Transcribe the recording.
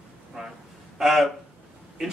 Right? In